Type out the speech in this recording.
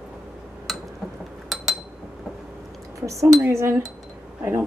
For some reason, I don't